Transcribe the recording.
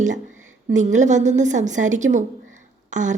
നിങ്ങൾ വന്നൊന്ന് സംസാരിക്കുമോ?